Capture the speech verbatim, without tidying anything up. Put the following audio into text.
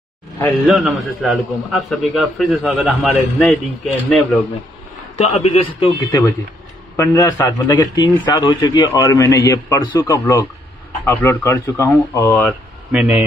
Hello नमस्ते अस्सलाम, आप सभी का फिर से स्वागत है हमारे नए दिन के नए ब्लॉग में। तो अभी देख सकते हो कितने बजे, पंद्रह सात, मतलब कि तीन सात हो चुकी है और मैंने ये परसों का ब्लॉग अपलोड कर चुका हूँ और मैंने।